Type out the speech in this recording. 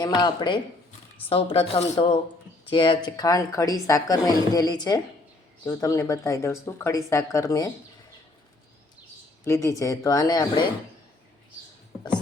એમાં આપણે સૌ પ્રથમ તો જે ખાંડ ખડી સાકર મેં લીધેલી છે તે હું તમને બતાવી દઉં છું. ખડી સાકર મેં લીધી છે, તો આને આપણે